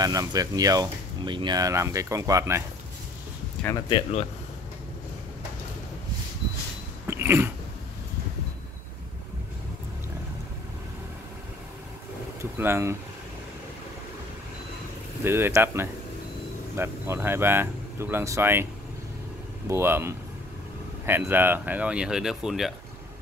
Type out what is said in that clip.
Làm việc nhiều mình làm cái con quạt này khá là tiện luôn. Chụp lăng giữ để tắt này, bật 1 2 3, chụp lăng xoay, bù ẩm, hẹn giờ. Đấy, các bạn nhìn hơi nước phun chưa?